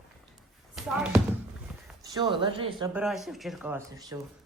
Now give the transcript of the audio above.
Саша. Все, ложись, собирайся в Черкасы, все.